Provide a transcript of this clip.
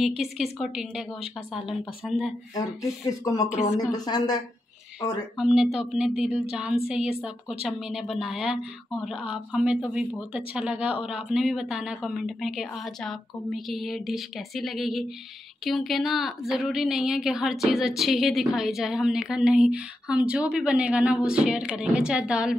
ये किस किस को टिंडे गोश्त का सालन पसंद है और किस किस को मकरोनी पसंद है। और हमने तो अपने दिल जान से ये सब कुछ अम्मी ने बनाया है और आप हमें तो भी बहुत अच्छा लगा। और आपने भी बताना कमेंट में कि आज आपको अम्मी की ये डिश कैसी लगेगी, क्योंकि ना ज़रूरी नहीं है कि हर चीज़ अच्छी ही दिखाई जाए। हमने कहा नहीं, हम जो भी बनेगा ना वो शेयर करेंगे, चाहे दाल।